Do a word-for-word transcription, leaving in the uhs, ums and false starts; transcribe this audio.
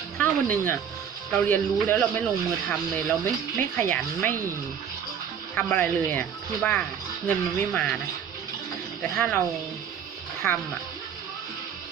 ถ้าวันหนึ่งอ่ะ เราเรียนรู้แล้วเราไม่ลงมือทำเลย เราไม่ไม่ขยันไม่ ทำอะไรเลยอ่ะพี่ว่าเงินมันไม่มานะ แต่ถ้าเรา ทำอ่ะ